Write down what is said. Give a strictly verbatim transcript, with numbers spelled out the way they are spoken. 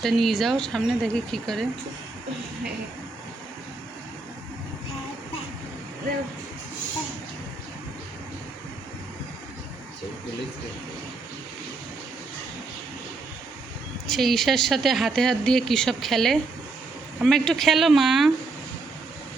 এটা নিয়ে যাও সামনে, দেখি কি করে। সে ঈশার সাথে হাতে হাত দিয়ে কী সব খেলে। আমার একটু খেলো মা।